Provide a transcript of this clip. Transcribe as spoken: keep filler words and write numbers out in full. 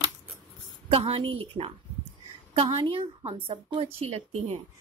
कहानी लिखना। कहानियाँ हम सबको अच्छी लगती हैं।